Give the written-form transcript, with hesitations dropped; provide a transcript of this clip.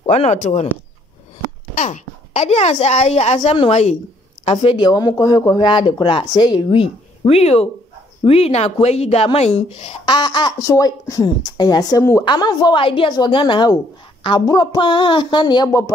Wɔn na ɔte hɔ no. Ah, ɛde asɛm na wayɛ yi. Afei deɛ wɔn kɔhwɛ kɔhwɛ ade koraa sɛ ɛyɛ wii wii o, wii na akoa yi gama yi a so wɔ ɛyɛ asɛm o. Amanfoɔ wɔ ideas wɔ Ghana ha o. Aborɔ paa na ɛbɔ.